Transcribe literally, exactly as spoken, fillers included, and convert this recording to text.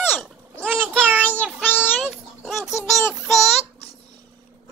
You wanna tell all your fans that you've been sick?